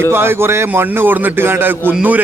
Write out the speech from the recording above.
ഇപ്പൊ അത് കുറെ മണ്ണ് കൊടുന്നിട്ട് കണ്ട് കുന്നൂര്.